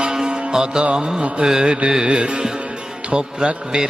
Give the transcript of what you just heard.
Adam ölür, toprak verir.